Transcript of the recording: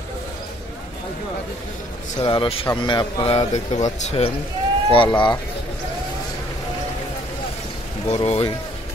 Sir আরো সামনে আপনারা দেখতে পাচ্ছেন কলা, বরই।